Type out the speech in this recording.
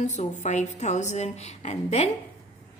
So 5,000, and then